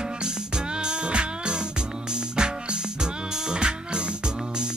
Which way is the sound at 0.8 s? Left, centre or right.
Right.